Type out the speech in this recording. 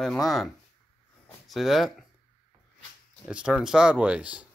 In line. See that? It's turned sideways.